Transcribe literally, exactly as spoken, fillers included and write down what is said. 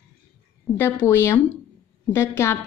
The poem The Captain.